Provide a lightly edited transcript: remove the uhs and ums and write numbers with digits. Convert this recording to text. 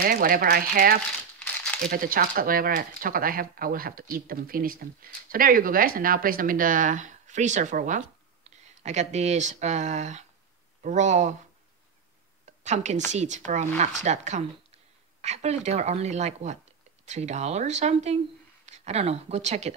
Okay, whatever I have, if it's a chocolate, whatever chocolate I have, I will have to eat them, finish them. So there you go, guys. And now place them in the freezer for a while. I got these raw pumpkin seeds from nuts.com. I believe they were only like, what, $3 something? I don't know. Go check it.